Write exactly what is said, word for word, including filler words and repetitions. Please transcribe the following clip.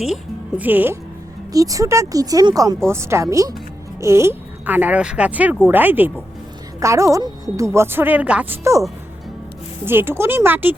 যে কিছুটা kitchen compost আমি এই আনারস গাছের গোড়ায় দেব, কারণ দু বছরের গাছ তো, যেটুকুনি মাটি।